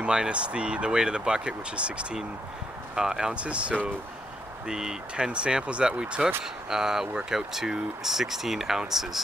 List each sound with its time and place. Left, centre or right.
0.0 s speech: right
3.0 s speech: centre
3.3 s speech: right
4.6 s speech: centre